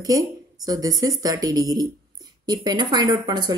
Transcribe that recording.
Okay, so this is 30 degree. இப்போ என்ன find out பண்ண சொல்லி?